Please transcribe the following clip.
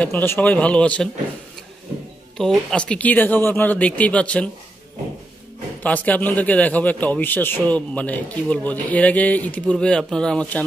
আপনারা সবাই ভালো আছেন। তো আজকে কি দেখাবো আপনারা দেখতেই পাচ্ছেন। তো আজকে আপনাদেরকে দেখাবো একটা অবিশ্বাস্য, মানে কি বলবো, যে এর আগে ইতিপূর্বে আপনারা আমার চ্যানেল।